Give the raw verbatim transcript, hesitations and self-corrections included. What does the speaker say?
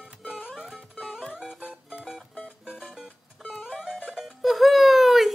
Woohoo!